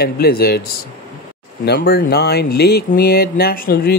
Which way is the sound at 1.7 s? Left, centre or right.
Left.